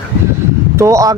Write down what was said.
तो।